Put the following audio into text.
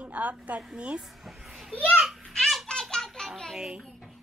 Up, Katniss. Yes! Okay.